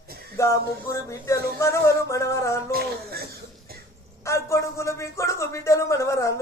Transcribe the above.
గా ముగ్గురు బిడ్డలు మనవలు మనవరాళ్ళు, ఆ కొడుకులు మీ కొడుకు బిడ్డలు మనవరాళ్ళు.